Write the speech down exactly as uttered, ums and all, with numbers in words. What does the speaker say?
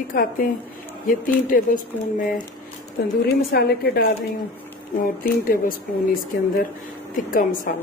खाते हैं। ये तीन टेबलस्पून मैं तंदूरी मसाले के डाल रही हूँ और तीन टेबलस्पून इसके अंदर टिक्का मसाला।